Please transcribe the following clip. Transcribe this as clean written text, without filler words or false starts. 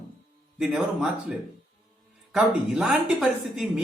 దీన్ని ఎవరు మార్చలేరు. కాబట్టి ఇలాంటి పరిస్థితి మీ